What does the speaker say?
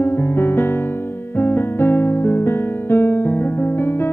(no speech)